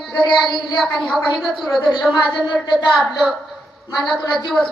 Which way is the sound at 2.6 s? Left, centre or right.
Left.